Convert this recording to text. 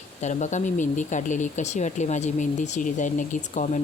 तर बघा, मी मेहंदी काढलेली, कशी वाटली माझी मेहंदीची डिझाईन नक्कीच कॉमेंट.